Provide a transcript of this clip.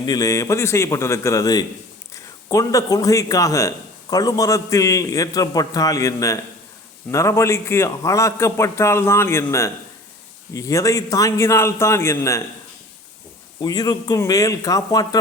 முன்னிலே பதிவு செய்யப்பட்டிருக்கிறது. கொண்ட கொள்கைக்காக கழுமரத்தில் ஏற்றப்பட்டால் என்ன, நரபலிக்கு ஆளாக்கப்பட்டால்தான் என்ன, எதை தாங்கினால்தான் என்ன, உயிருக்கும் மேல் காப்பாற்ற.